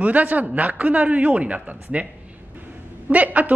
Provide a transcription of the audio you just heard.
無駄じゃなくなるようになったんですね。で、あと